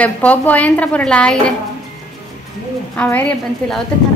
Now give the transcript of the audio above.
El polvo entra por el aire. A ver, y el ventilador te está